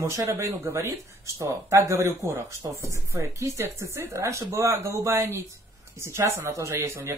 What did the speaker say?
Моше Рабейну говорит, что, так говорил Корах, что в кистях цицит раньше была голубая нить. И сейчас она тоже есть.